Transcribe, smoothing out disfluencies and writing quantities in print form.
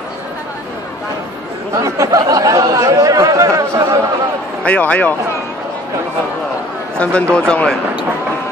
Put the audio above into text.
还有，3分多钟嘞。